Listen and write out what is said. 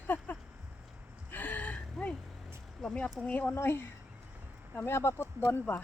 Ay, lami apungion oy. Lami apa putdon ba?